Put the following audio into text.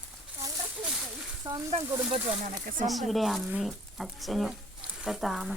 സ്വന്തം കുടുംബത്തിൽ തന്നെ കണക്ക്. ശശിയുടെ അമ്മയും അച്ഛനും ഒക്കെ.